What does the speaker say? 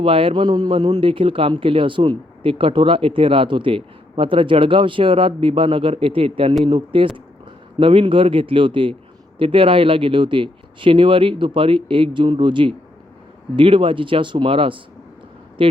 Wireman म्हणून देखील काम केले असून ते कठोरा येथे राहत होते. मात्र जळगाव शहरात बिबानगर येथे त्यांनी नुकतेच नवीन घर घेतले होते. तेथे राहायला गेले होते. शनिवारी दुपारी 1 जून रोजी 1:30 वाजेच्या सुमारास ते.